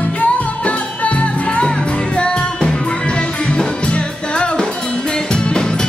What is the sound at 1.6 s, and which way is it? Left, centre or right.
Music, left.